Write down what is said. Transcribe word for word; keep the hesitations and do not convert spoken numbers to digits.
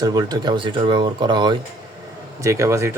ভোল্টের ক্যাপাসিটর ব্যবহার করা হয়, যে ক্যাপাসিটর।